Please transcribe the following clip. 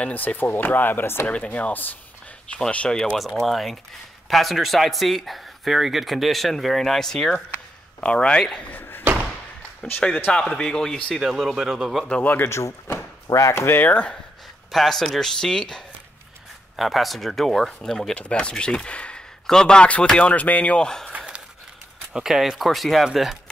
I didn't say four-wheel drive, but I said everything else. Just want to show you I wasn't lying. Passenger side seat, very good condition, very nice here. All right. I'm going to show you the top of the vehicle. You see the little bit of the luggage rack there. Passenger seat, passenger door, and then we'll get to the passenger seat. Glove box with the owner's manual. Okay, of course you have the